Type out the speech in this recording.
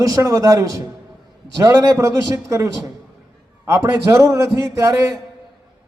પ્રદૂષણ વધાર્યું છે, જળને પ્રદૂષિત કર્યું છે. આપણે જરૂર નથી ત્યારે.